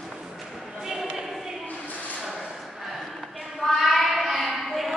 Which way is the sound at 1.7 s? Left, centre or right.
Left.